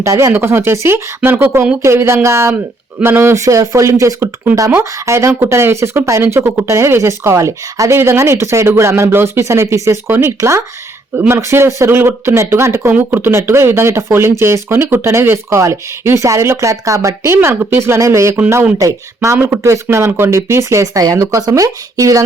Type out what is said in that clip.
ఉంటుంది. అందుకోసం వచ్చేసి మనకు కొంగుకి ఏ విధంగా మనం ఫోల్డింగ్ చేసి కుట్టుకుంటామో ఆ విధంగా కుట్ట అనేది వేసేసుకుని పైనుంచి ఒక కుట్ట అనేది వేసేసుకోవాలి. అదే విధంగా ఇటు సైడ్ కూడా మన బ్లౌజ్ పీస్ అనేది తీసేసుకొని ఇట్లా మనకు చీర సెరువులు కుడుతున్నట్టుగా అంటే కొంగు కుడుతున్నట్టుగా ఈ విధంగా ఇట్లా ఫోల్డింగ్ చేసుకొని కుట్టు అనేది వేసుకోవాలి. ఇవి శారీలో క్లాత్ కాబట్టి మనకు పీసులు అనేవి వేయకుండా ఉంటాయి. మామూలు కుట్టు వేసుకున్నాం అనుకోండి పీసులు వేస్తాయి. అందుకోసమే ఈ విధంగా.